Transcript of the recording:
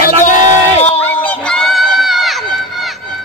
Lagi.